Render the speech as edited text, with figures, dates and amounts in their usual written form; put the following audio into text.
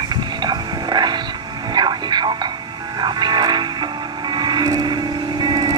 I can stop and rest. Now you phone call, and I'll be.